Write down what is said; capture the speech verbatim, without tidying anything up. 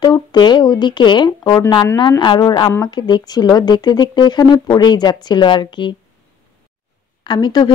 উঠতে ওদিকে ওর নান্নান আর ওর আম্মাকে দেখছিল, দেখতে দেখতে এখানে পড়েই যাচ্ছিল আর কি। আমি তো।